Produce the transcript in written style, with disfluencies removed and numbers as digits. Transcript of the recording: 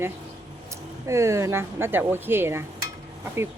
นะ เออนะ น่าจะโอเคนะ เอาพริก